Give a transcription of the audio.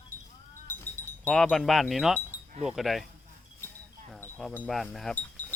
พอบ้านๆนี่เนาะลูกก็ได้ พอบ้านๆนะครับ